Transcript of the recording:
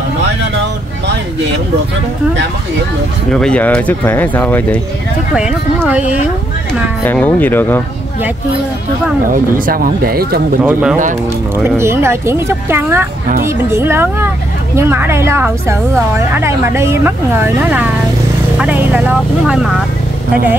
Nói nó nói gì không được đó, cha mất cái gì không được. Nhưng bây giờ sức khỏe sao rồi chị? Sức khỏe nó cũng hơi yếu mà. Ăn uống gì được không? Dạ chưa, chưa có ăn được. Rồi vậy sao mà không để trong bệnh viện máu ta? Bệnh viện rồi chuyển đi Sóc Trăng á, đi bệnh viện lớn á. Nhưng mà ở đây lo hậu sự rồi, ở đây mà đi mất người nó là ở đây là lo cũng hơi mệt. Để.